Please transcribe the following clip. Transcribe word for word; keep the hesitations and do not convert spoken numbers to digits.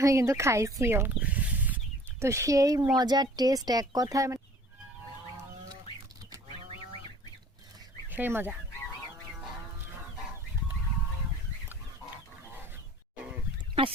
আমি কিন্তু খাইছিও। তো সেই মজার টেস্ট এক কথায়, মানে সেই মজা।